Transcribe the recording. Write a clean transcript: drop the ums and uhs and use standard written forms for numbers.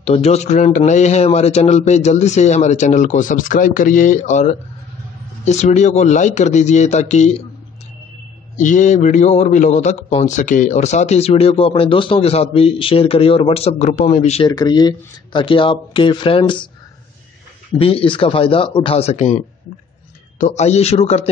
तो जो स्टूडेंट नए हैं हमारे चैनल पे, जल्दी से हमारे चैनल को सब्सक्राइब करिए और इस वीडियो को लाइक कर दीजिए ताकि ये वीडियो और भी लोगों तक पहुंच सके। और साथ ही इस वीडियो को अपने दोस्तों के साथ भी शेयर करिए और व्हाट्सएप ग्रुपों में भी शेयर करिए ताकि आपके फ्रेंड्स भी इसका फ़ायदा उठा सकें। तो आइए शुरू करते हैं।